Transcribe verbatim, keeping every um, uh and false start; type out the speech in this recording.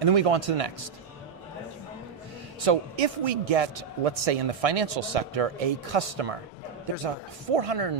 And then we go on to the next. So if we get, let's say in the financial sector, a customer, there's a four hundred.